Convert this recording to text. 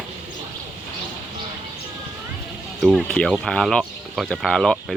ตู้เขียวพาเลาะก็จะพาเลาะไป